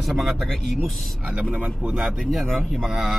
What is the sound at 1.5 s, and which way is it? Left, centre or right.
Speech, right.